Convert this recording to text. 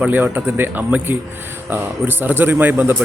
പള്ളിയോട്ടത്തിന്റെ അമ്മയ്ക്ക് ഒരു സർജറിയുമായി ബന്ധപ്പെട്ട്.